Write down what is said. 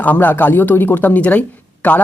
আমরা কালিও তৈরি করতাম নিজেরাই। কারা?